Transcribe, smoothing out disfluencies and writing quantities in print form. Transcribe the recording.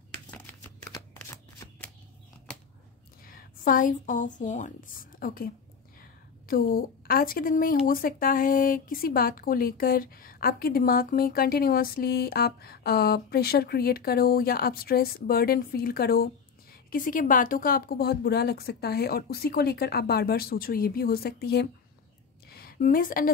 Five of wands. Okay, तो आज के दिन में हो सकता है किसी बात को लेकर आपके दिमाग में कंटिन्यूअसली आप प्रेशर क्रिएट करो या आप stress burden feel करो। किसी के बातों का आपको बहुत बुरा लग सकता है और उसी को लेकर आप बार बार सोचो, ये भी हो सकती है। मिस।